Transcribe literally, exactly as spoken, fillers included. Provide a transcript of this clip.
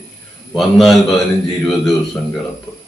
വന്നാൽ പതിനഞ്ച് ഇരുപത് ദിവസം കിടപ്പ്.